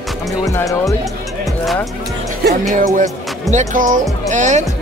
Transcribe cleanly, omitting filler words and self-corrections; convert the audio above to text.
I'm here with Nairoli. Yeah. I'm here with Nicole and